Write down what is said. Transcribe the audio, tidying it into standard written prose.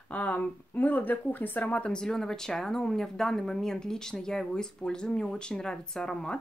Мыло для кухни с ароматом зеленого чая. Оно у меня в данный момент, лично я его использую. Мне очень нравится аромат.